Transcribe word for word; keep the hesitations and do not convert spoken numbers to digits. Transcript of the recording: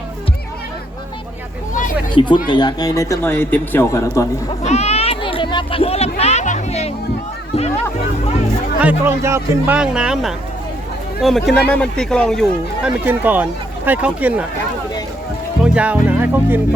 ขี้ฝุ่นก็อยากไงในจังหน่อยเต็มเขียวกันแล้วตอนนี้ ให้กลองยาวกินบ้างน้ำน่ะ เออมันกินได้ไหมมันตีกลองอยู่ ให้มันกินก่อน ให้เขากินน่ะ กลองยาวน่ะ ให้เขากิน